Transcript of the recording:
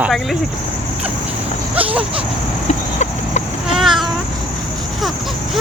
चांगली शिक.